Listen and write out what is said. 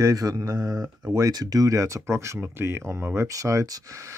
Gave a way to do that approximately on my website.